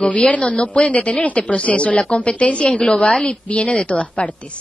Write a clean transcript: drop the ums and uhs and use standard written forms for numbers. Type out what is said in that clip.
Gobierno no pueden detener este proceso. La competencia es global y viene de todas partes.